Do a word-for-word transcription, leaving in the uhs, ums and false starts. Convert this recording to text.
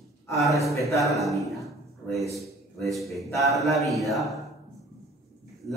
A respetar la vida. Res, respetar la vida.